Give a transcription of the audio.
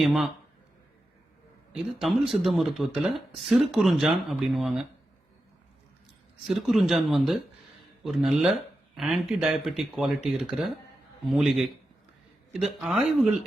இது தமிழ் சித்த மருத்துவத்தில் சிறுகுறிஞ்சான் அப்படின்னுவாங்க. சிறுகுறிஞ்சான் ஒரு நல்ல anti diabetic quality இருக்கிற மூலிகை. இது ஆய்வுகள்.